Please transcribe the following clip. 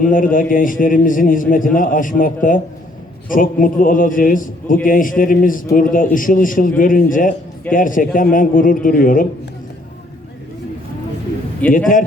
Bunları da gençlerimizin hizmetine açmakta çok mutlu olacağız. Bu gençlerimiz burada ışıl ışıl görünce gerçekten ben gurur duyuyorum. Yeter.